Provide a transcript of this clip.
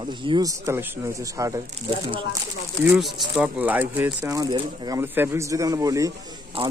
আমাদের huge collection রয়েছে শার্টের, দেখুন, huge stock live হয়েছে আমাদের। আমাদের ফ্যাব্রিক্স যদি আমরা বলি, আমাদের।